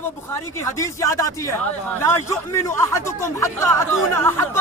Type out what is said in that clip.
वो बुखारी की हदीस याद आती है, ला युमिनु अहदुकुम हत्ता अकूना अहब्बा।